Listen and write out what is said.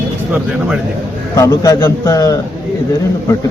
ಸ್ಪರ್ಧೆಯನ್ನು ಮಾಡಿದ್ದೀವಿ. ತಾಲೂಕಾದ್ಯಂತ ಇದೆ.